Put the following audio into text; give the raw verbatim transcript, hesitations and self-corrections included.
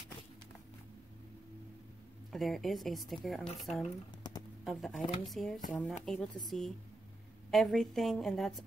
There is a sticker on some of the items here, so I'm not able to see everything, and that's